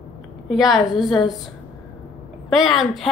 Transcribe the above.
You guys, this is fantastic.